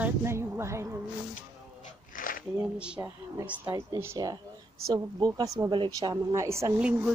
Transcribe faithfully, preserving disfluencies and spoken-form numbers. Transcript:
Start na yung bahay namin. Ayan na siya. Nag-start na siya. So, bukas babalik siya. Mga isang linggo.